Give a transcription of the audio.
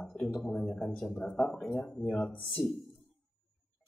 Jadi untuk menanyakan jam berapa pakainya 몇 시.